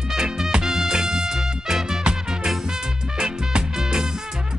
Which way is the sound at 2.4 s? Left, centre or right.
Centre.